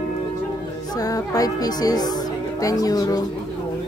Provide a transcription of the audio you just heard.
Sa 5 pieces, €10.